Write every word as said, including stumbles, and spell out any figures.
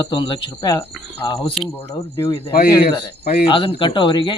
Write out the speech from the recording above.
ಇಪ್ಪತ್ತೊಂದು ಲಕ್ಷ ರೂಪಾಯಿ ಆ ಹೌಸಿಂಗ್ ಬೋರ್ಡ್ ಅವರು ಡ್ಯೂ ಇದೆ ಅಂತ ಹೇಳಿದ್ದಾರೆ. ಅದನ್ನ ಕಟ್ಟೋವರಿಗೆ.